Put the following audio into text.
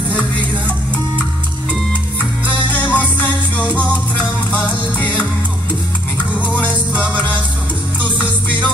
De vida. Le hemos hecho trampa al tiempo, mi cuna es tu abrazo, tu suspiro.